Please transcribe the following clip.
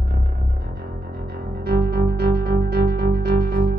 (no speech)